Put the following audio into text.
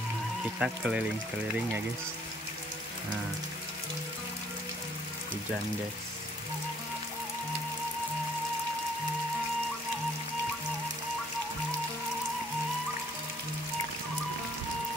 Nah, kita keliling-keliling ya guys. Nah, hujan guys.